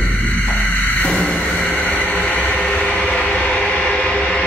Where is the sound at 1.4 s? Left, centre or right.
Centre.